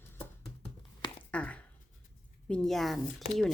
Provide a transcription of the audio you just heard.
อ่ะ วิญญาณที่อยู่ใน